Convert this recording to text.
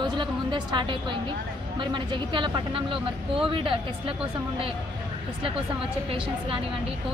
రోజులకు ముందే స్టార్ట్ అయిపోయింది. మరి మన జగిత్యాల పట్టణంలో మరి కోవిడ్ టెస్ట్ల కోసం వచ్చే పేషెంట్స్ కానివ్వండి,